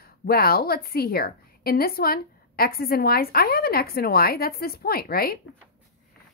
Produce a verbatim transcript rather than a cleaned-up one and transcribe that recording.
Well, let's see here. In this one, X's and Y's, I have an X and a Y. That's this point, right?